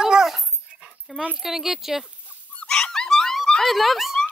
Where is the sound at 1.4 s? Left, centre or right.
Centre.